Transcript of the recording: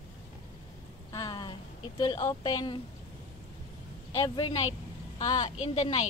It will open every night, in the night.